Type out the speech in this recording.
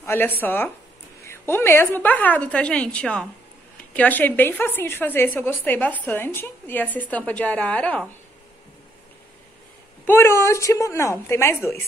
Olha só. O mesmo barrado, tá, gente? Ó. Que eu achei bem facinho de fazer esse, eu gostei bastante. E essa estampa de arara, ó. Por último, não, tem mais dois.